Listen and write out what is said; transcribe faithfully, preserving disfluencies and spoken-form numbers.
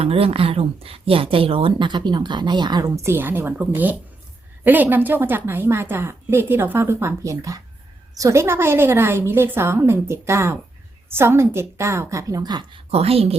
เรื่องอารมณ์ อย่าใจร้อนนะคะ พี่น้องค่ะนะอย่าอารมณ์เสียในวันพรุ่งนี้ เลขนำโชคมาจากไหนมาจากเลขที่เราเฝ้าด้วยความเพียรค่ะ ส่วนเลขหน้าไพ่เลขอะไรมีเลขสองหนึ่งเจ็ดเก้า สองหนึ่งเจ็ดเก้าค่ะ พี่น้องค่ะ ขอให้เฮง